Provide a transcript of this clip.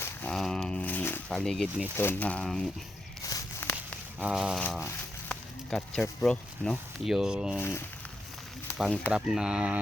Ang paligid nito ng Catcher Pro, no, yung pang trap na.